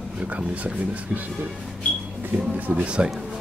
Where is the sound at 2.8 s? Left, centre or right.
Centre.